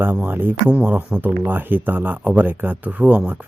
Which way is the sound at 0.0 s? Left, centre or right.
Right.